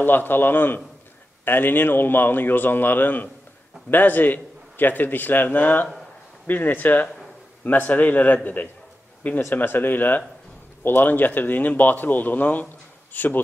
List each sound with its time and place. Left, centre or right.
0.0 s a man's voice: left
9.5 s a man's voice: left